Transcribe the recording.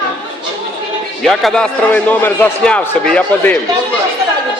Я кадастровий номер засняв собі, я подивлюсь.